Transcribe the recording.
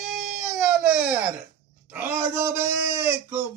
Galera, tudo bem com